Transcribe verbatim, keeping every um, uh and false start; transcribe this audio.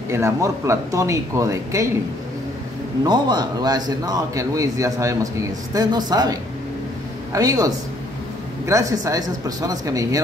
El amor platónico de Keyli. No va, va a decir, no, que Luis ya sabemos quién es. Ustedes no saben. Amigos, gracias a esas personas que me dijeron.